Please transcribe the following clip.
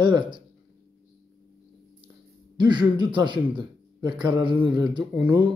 Evet. Düşündü, taşındı ve kararını verdi. Onu.